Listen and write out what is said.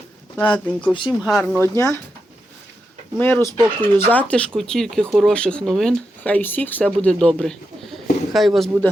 Ладненько, всім гарного дня. Миру, спокою, затишку, тільки хороших новин. Хай всіх все буде добре. Хай у вас буде.